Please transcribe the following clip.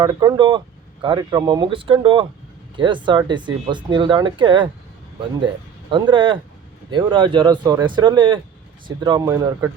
ಆಡ್ಕೊಂಡು ಕಾರ್ಯಕ್ರಮ ಮುಗಿಸ್ಕೊಂಡು KSRTC bus ನಿಲ್ದಾಣಕ್ಕೆ ಬಂದೆ. ಅಂದರೆ ದೇವರಾಜ್ ಅರಸು ಅವ್ರ ಹೆಸರಲ್ಲಿ ಸಿದ್ದರಾಮಯ್ಯನವ್ರು.